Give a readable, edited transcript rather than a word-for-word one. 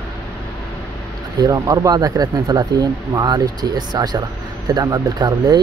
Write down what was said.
هي RAM 4، ذاكرة 32، معالج TS 10، تدعم Apple CarPlay.